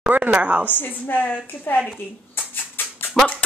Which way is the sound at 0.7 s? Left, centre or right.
Left.